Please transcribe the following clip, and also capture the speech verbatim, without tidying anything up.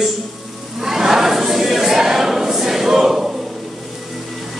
Mas os que esperam no Senhor.